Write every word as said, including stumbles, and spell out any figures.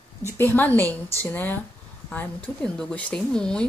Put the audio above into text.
De permanente, né? Ai, muito lindo, eu gostei muito.